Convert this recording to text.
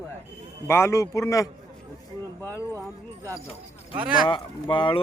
बालू पूर्ण. बाळू अमृत जाधव. बाळू.